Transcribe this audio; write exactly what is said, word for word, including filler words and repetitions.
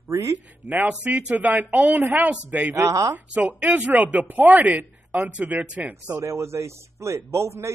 Read. Now see to thine own house, David. Uh-huh. So Israel departed unto their tents. So there was a split. Both nations.